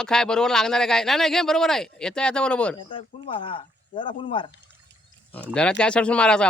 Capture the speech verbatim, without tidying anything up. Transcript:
काय बरोबर लागणार आहे काय? नाही नाही, घे, बरोबर आहे, येतं आता बरोबर. आता फुल मार, हा जरा फुल मार. जरा त्या साईडून मारायचा.